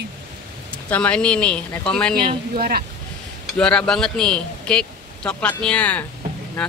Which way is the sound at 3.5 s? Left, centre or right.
Centre.